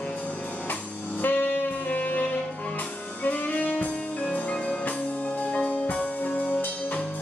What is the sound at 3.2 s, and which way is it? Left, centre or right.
Music, left.